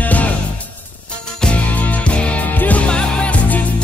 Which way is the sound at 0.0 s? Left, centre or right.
Left.